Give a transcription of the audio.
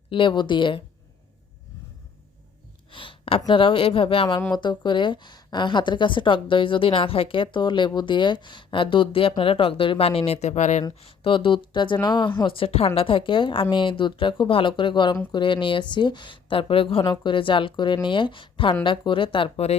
লেবু দিয়ে। আপনারাও এভাবে আমার মতো করে হাতের কাছে টক দই যদি না থাকে তো লেবু দিয়ে দুধ দিয়ে আপনারা টক দই বানিয়ে নিতে পারেন। তো দুধটা যেন হচ্ছে ঠান্ডা থাকে, আমি দুধটা খুব ভালো করে গরম করে নিয়েছি, তারপরে ঘন করে জাল করে নিয়ে ঠান্ডা করে তারপরে।